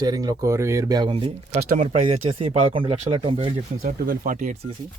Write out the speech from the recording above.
స్టీరింగ్లో ఒక air bag ఉంది. Customer price వచ్చేసి 11,90,000 చెప్తుంది సార్. 1248 CC.